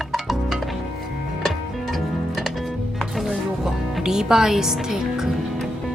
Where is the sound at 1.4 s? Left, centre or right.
Centre.